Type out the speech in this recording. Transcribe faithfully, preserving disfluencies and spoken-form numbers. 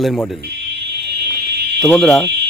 Model. তো বন্ধুরা।